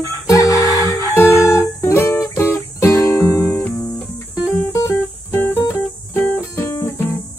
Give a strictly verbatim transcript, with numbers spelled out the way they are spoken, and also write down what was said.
(no speech)